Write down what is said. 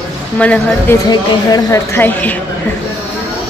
મને હળદી થઈ ગઈ, હળહળ થાય.